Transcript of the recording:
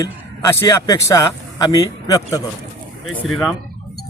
अशी अपेक्षा आम्ही व्यक्त करतो. जय श्रीराम.